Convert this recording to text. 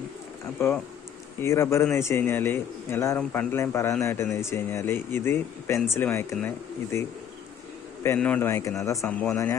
അപ്പോൾ ഈ റബ്ബർ എന്ന് വെച്ച് കഴിഞ്ഞാൽ എല്ലാവരും പണ്ടെല്ലാം പറയുന്നതായിട്ടെന്ന് വെച്ച് കഴിഞ്ഞാൽ ഇത് പെൻസിൽ വായിക്കുന്നത്, ഇത് പെന്നുകൊണ്ട് വായിക്കുന്നത്, അതാ സംഭവം എന്നാ ഞാൻ.